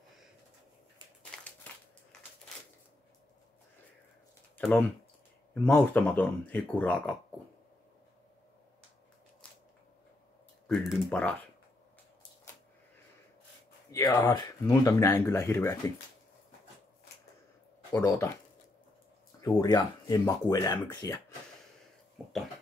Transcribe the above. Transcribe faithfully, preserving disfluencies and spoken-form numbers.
Täällä on maustamaton kurakakku. Pyllyn paras. Jaahas, noilta minä en kyllä hirveästi odota suuria makuelämyksiä. Mutta